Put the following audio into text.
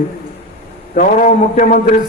గౌరవ ముఖ్యమంత్రి.